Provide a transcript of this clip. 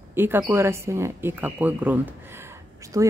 И какое растение, и какой грунт. Что я